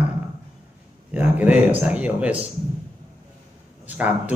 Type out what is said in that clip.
Ya akhirnya ya saiki ya wis. Wis kadung.